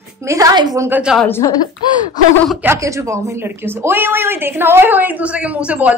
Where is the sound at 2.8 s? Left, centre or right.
Right.